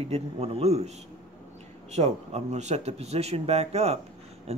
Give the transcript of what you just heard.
Didn't want to lose. So I'm going to set the position back up, and